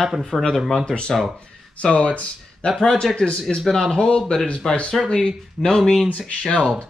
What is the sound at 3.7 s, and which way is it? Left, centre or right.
Speech, centre.